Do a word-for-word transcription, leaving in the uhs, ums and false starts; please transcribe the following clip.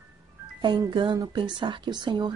É engano pensar que o Senhor